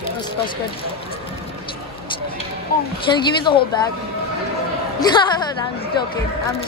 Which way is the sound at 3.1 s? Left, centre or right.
Centre.